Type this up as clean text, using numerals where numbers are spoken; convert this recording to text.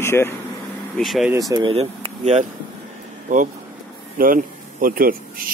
Mişa'yı da sevelim. Gel. Hop. Dön. Otur.